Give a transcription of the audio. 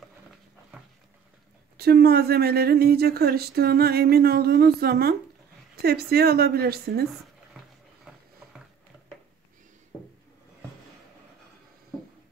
Tüm malzemelerin iyice karıştığına emin olduğunuz zaman tepsiye alabilirsiniz.